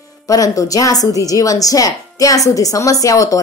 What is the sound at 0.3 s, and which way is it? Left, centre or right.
A woman's voice, left.